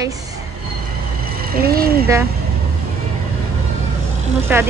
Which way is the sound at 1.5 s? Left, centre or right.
Right.